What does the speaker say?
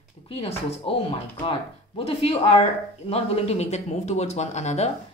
The Queen of Swords. Oh my God. Both of you are not willing to make that move towards one another.